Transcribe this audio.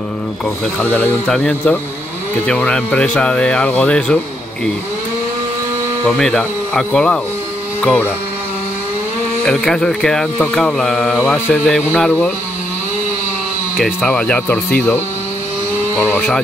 Un concejal del ayuntamiento que tiene una empresa de algo de eso y pues mira, ha colado, cobra. El caso es que han tocado la base de un árbol que estaba ya torcido por los años.